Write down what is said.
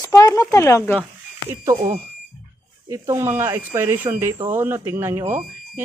Expire na talaga. Ito oh. Itong mga expiration date oh, no, tingnan nyo oh.